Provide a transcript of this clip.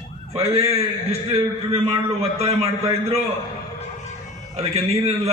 5A district ಮಾಡಲು ಒತ್ತಾಯ ಮಾಡ್ತಾ ಇದ್ರು. ಅದಕ್ಕೆ ನೀರಿನ.